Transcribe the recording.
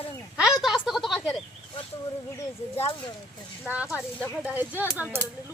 হ্যাঁ, তো আস্তে কত কাকে রে? কত বড় ভিডিও হয়েছে, জাল ধরে। না পারি না বেটা, এই যে জাল ধরে।